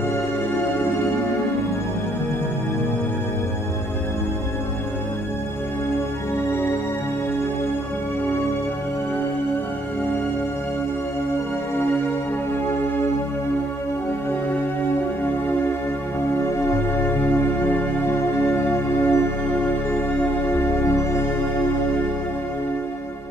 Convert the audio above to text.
(no speech)